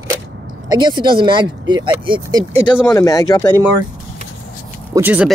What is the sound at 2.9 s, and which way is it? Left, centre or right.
Speech, centre.